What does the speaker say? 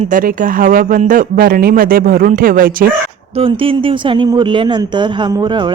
नंतर एका हवाबंद बरणीमध्ये भरून ठेवायचे. 2-3 दिवसांनी मुरल्यानंतर हा मोरावळा.